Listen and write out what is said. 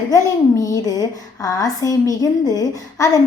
மீது ஆசை மிகுந்து அதன்.